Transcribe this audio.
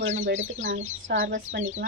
நம்ம எடுத்துக்கலாங்க, ஹார்வெஸ்ட் பண்ணிக்கலாம்.